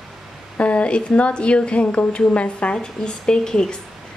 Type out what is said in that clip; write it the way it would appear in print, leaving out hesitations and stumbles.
If not, you can go to my site, eSpeakX.